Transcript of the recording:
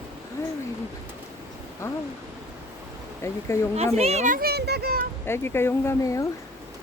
아유, 애기. 아우, 애기가 용감해요. 애기가 용감해요.